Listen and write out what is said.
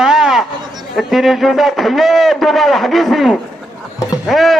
30 রোজা খেয়ে দুবার হাগিছি। হ্যাঁ।